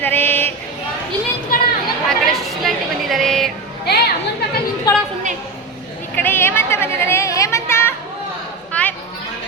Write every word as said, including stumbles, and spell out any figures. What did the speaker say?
ಆ ಕಡೆ ಸುಶೀಲ ಆಂಟಿ ಬಂದಿದ್ದಾರೆ. ಏ, ಅಮ್ಮನ ಪಕ್ಕ ನಿಂತ್ಕೊಳ್ಳೋ ಸುಮ್ಮನೆ. ಈ ಕಡೆ ಹೇಮಂತ ಬಂದಿದ್ದಾರೆ. ಹೇಮಂತ, ಹಾಯ್.